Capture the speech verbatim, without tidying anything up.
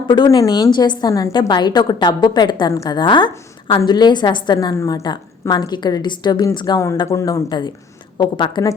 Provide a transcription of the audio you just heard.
అప్పుడు నేను ఏం చేస్తానంటే బయట ఒక టబ్బు పెడతాను కదా, అందులో వేసేస్తాను అనమాట. మనకి ఇక్కడ డిస్టర్బెన్స్గా ఉండకుండా ఉంటుంది. ఒక పక్కన.